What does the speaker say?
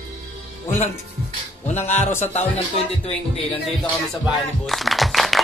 Unang araw sa taon ng 2020, nandito kami sa bahay ni Boss Max.